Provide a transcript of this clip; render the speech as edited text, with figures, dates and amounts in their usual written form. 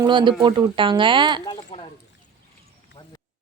வந்து போட்டு விட்டாங்க.